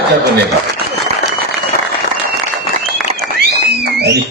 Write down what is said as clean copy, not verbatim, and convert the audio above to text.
क्या करने का? आणि.